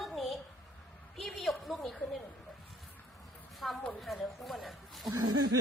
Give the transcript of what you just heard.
ลูกนี้ พี่ยกลูกนี้ขึ้นให้หนูดูหน่อยความหมุนหาเนื้อคู่กันนะ